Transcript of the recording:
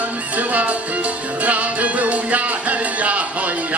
Танцювати радий був я, гей-я, гой-я.